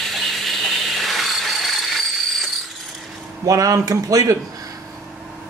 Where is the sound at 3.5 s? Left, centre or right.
Right.